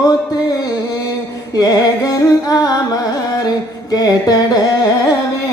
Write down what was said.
ഏകൻ Amar കേട്ടടവേ.